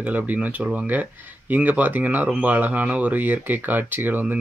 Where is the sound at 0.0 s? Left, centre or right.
Right.